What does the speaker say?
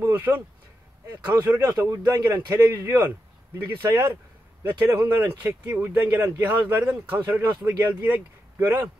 Bulunsun. Kanserojen hastalığı uydudan gelen televizyon, bilgisayar ve telefonlardan çektiği uydudan gelen cihazların kanserojen hastalığı geldiğine göre.